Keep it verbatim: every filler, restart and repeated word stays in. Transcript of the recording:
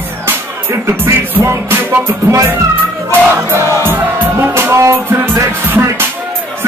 If the beats won't give up the play, move along to the next trick.